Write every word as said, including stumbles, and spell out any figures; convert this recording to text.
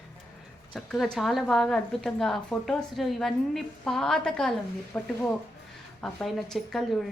చక్కగా చాలా బాగా అద్భుతంగా ఆ ఫొటోస్ ఇవన్నీ పాతకాలం ఎప్పటివో. ఆ పైన చెక్కలు చూడండి.